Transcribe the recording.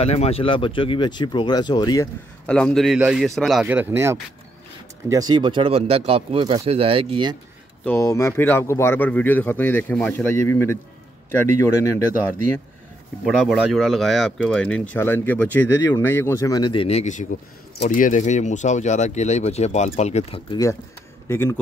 माशाल्लाह बच्चों की भी अच्छी प्रोग्रेस हो रही है अल्हम्दुलिल्लाह। ये इस तरह ला के रखने हैं आप, जैसे ही बछड़ बनता है आपको भी पैसे ज़ाया किए हैं। तो मैं फिर आपको बार बार वीडियो दिखाता हूँ। ये देखें माशाल्लाह, ये भी मेरे टैडी जोड़े ने अंडे उतार दिए हैं। बड़ा बड़ा जोड़ा लगाया आपके भाई ने। इंशाल्लाह इनके बच्चे इधर ही उड़ना है, ये कौन से मैंने देने हैं किसी को। और ये देखें, ये मूसा बेचारा अकेला ही बच्चे पाल पाल के थक गया, लेकिन।